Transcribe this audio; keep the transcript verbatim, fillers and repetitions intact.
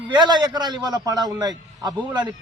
వేల ఎకరాలు ఇవాళ పడా ఉన్నాయి. ఆ భూములని.